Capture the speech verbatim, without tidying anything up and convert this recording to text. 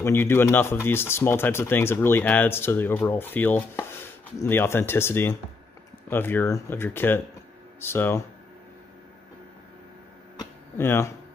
When you do enough of these small types of things, it really adds to the overall feel, the authenticity of your of your kit. So, yeah.